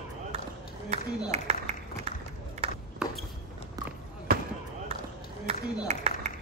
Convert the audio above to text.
15 love. 15 love.